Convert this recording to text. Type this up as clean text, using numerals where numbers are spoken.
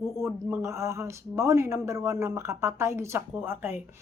Uod, mga ahas. Mao ni number one na makapatay gyud sa kuha kay.